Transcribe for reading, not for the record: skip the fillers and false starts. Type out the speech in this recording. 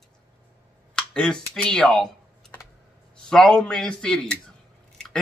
It's still so many cities.